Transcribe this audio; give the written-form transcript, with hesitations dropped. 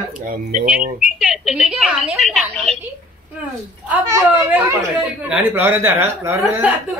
అమ్మో. వీడియో ఆనే ఉందా అన్న ఇది? అబ్బో, very good, very good. Nani flower ఎద్దారా? Flower.